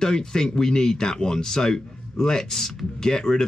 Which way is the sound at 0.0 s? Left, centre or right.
Centre.